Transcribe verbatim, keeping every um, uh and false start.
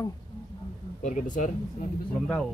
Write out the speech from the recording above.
Keluarga besar? Belum tahu.